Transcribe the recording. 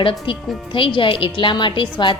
ઝડપથી કૂક થઈ જાય એટલા માટે સ્વાદ.